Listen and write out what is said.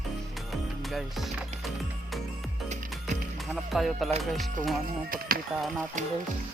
So, ayan guys. Maghanap tayo talaga guys kung ano ang pagkikitaan natin guys.